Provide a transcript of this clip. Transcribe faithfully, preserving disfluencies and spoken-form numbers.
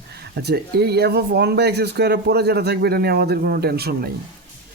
আচ্ছা, এই f of one by x স্কোয়ারের পরে যেটা থাকবে, এটা নিয়ে আমাদের কোনো টেনশন নেই।